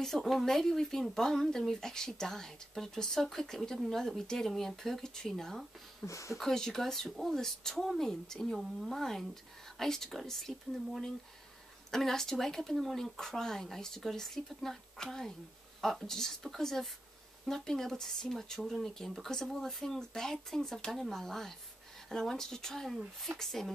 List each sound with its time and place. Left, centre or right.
0.0 s speech: centre
6.0 s speech: left
6.3 s speech: centre